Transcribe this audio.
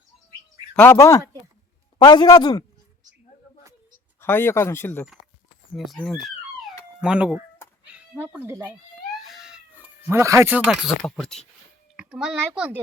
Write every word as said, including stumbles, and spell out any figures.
हा बा, पाहिजे का अजून? हा एक अजून शिल्लक नेऊ दे. मान नको. मला कुठं दिलाय? मला खायचंच नाही तुझं पापड ती. तुम्हाला नाही कोण देत.